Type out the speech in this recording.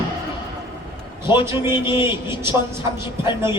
거주민이 2038명이.